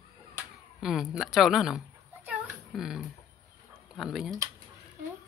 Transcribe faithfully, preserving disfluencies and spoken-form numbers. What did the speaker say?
Ừ,ដាក់ចូលនោះនោះ ចូល បានវិញ។